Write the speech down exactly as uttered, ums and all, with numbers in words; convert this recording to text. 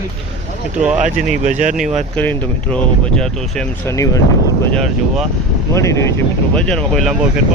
મિત્રો, આજની બજારની વાત કરીએ તો મિત્રો, બજાર તો સેમ શનિવાર જેવું બજાર જોવા મળી રહ્યું છે. મિત્રો, બજારમાં કોઈ લાંબો ફેરફાર.